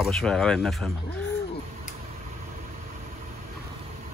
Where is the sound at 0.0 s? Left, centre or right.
Centre.